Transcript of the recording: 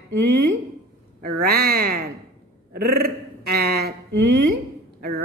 N, ran. R, A, N.